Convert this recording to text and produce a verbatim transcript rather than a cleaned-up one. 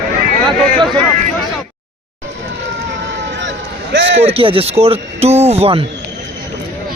Score কি আছে? Score two one.